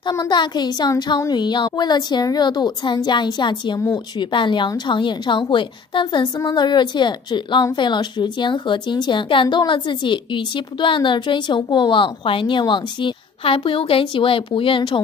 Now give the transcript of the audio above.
他们大可以像超女一样，为了钱热度参加一下节目，举办2场演唱会，但粉丝们的热切只浪费了时间和金钱，感动了自己。与其不断的追求过往，怀念往昔，还不如给几位不愿重。